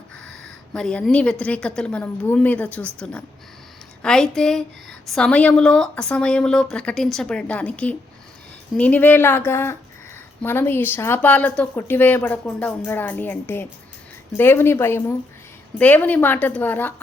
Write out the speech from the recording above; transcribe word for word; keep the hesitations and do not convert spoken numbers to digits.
మరి అన్ని వ్యతిరేకతలు మనం భూమి మీద చూస్తున్నాం. అయితే సమయంలో అసమయంలో ప్రకటించబడడానికి, నినివేలాగా మనము ఈ శాపాలతో కొట్టివేయబడకుండా ఉండాలి అంటే దేవుని భయము, దేవుని మాట ద్వారా.